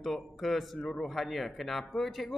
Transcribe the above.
Untuk keseluruhannya. Kenapa, cikgu?